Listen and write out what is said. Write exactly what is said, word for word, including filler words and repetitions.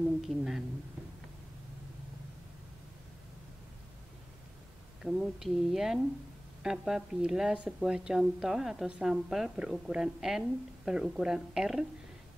Kemungkinan. Kemudian apabila sebuah contoh atau sampel berukuran N, berukuran R.